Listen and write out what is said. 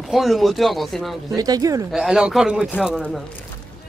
Prendre le moteur dans ses mains, tu sais. Mais ta gueule. Elle a encore le moteur dans la main.